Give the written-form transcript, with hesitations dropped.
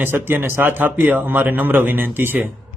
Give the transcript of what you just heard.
સત્યને સાથ આપી અમારે નમ્ર વિનંતી છે.